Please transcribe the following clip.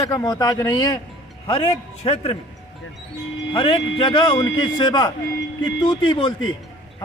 का मोहताज नहीं है। हर एक क्षेत्र में, हर एक जगह उनकी सेवा की तूती बोलती है।